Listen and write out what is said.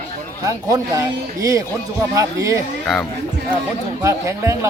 ทางคนก็ดีคนสุขภาพดี ครับ คนสุขภาพแข็งแรง